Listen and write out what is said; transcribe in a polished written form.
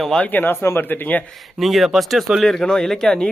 வாழ்க்கையை நாசனம் படுத்திட்டீங்க, நீங்க இதை ஃபர்ஸ்டே சொல்லியிருக்கணும். இலக்கியா நீ.